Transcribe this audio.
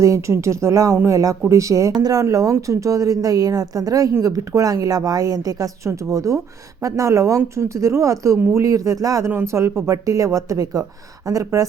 ಏನು ಚುಂಚಿರ್ತವಲ್ಲ ಅವನು ಎಲ್ಲ ಕುಡಿಸಿ. ಅಂದ್ರೆ ಅವ್ನು ಲವಂಗ ಚುಂಚೋದ್ರಿಂದ ಏನಾತಂದ್ರೆ ಹಿಂಗೆ ಬಿಟ್ಕೊಳಂಗಿಲ್ಲ ಬಾಯಿ ಅಂತ ಕಸ್ ಚುಂಚ್ಬೋದು. ಮತ್ತು ನಾವು ಲವಂಗ ಚುಂಚಿದ್ರು ಅದು ಮೂಲಿ ಇರ್ತೈತಲ್ಲ, ಅದನ್ನ ಒಂದು ಸ್ವಲ್ಪ ಬಟ್ಟಿಲೇ ಒತ್ತಬೇಕು. ಅಂದ್ರೆ ಪ್ರೆಸ್.